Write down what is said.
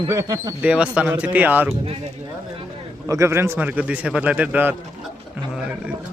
దేవస్థానం చిట్టి 6. Okay friends, మరి కొద్దిసేపట్లో అయితే డ్రా.